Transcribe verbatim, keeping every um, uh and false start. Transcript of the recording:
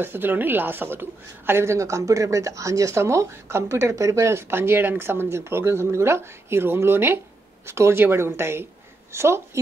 పరిస్థితుల్లోని loss అవ్వదు. అదేవిధంగా computer ఎప్పుడైతే ఆన్ చేస్తామో కంప్యూటర్ పెరిఫెరల్స్ పనిచేయడానికి సంబంధించిన ప్రోగ్రామ్స్ అన్ని కూడా ఈ రోమ్లోనే స్టోర్ చేయబడి ఉంటాయి. సో.